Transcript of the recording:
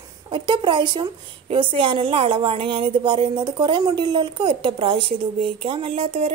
ഒറ്റ പ്രാവശ്യം യൂസ് ചെയ്യാനുള്ള അളവാണ് ഞാനിത് പറയുന്നത്. കുറേ മുടിയുള്ളവർക്ക് ഒറ്റ പ്രാവശ്യം ഇത് ഉപയോഗിക്കാം, അല്ലാത്തവർ.